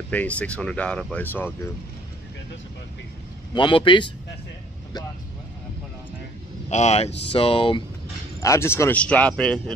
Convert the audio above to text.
Paying $600, but it's all good. You're good. Those are both pieces. One more piece? That's it. The box I put on there. All right, so I'm just gonna strap it.